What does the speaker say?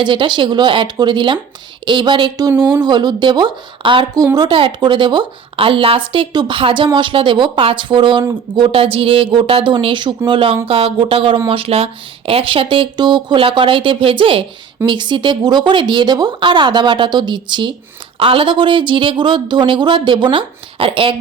যেটা সেগুলো অ্যাড করে দিলাম। এইবার একটু নুন হলুদ দেব আর কুমড়োটা অ্যাড করে দেব। আর লাস্টে একটু ভাজা মশলা দেবো, পাঁচ ফোড়ন, গোটা জিরে, গোটা ধনে, শুকনো লঙ্কা, গোটা গরম মশলা একসাথে একটু খোলা কড়াইতে ভেজে মিক্সিতে গুঁড়ো করে দিয়ে দেবো। আর আদা বাটা তো দিচ্ছি, আলাদা করে জিরে গুঁড়ো ধনে গুঁড়ো আর দেবো না। আর এক